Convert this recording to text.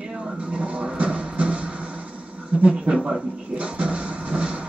개말이게.